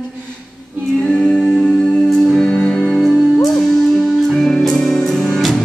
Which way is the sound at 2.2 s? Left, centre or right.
Centre.